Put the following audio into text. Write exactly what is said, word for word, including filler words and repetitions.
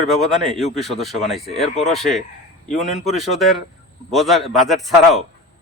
ব্যবধানে ইউপি সদস্য বানাইছে। এরপরও সে ইউনিয়ন পরিষদের বাজেট ছাড়াও।